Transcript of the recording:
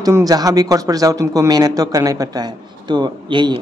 तुम जहाँ भी कोर्स पर जाओ तुमको मेहनत तो करना ही पड़ता है, तो यही है।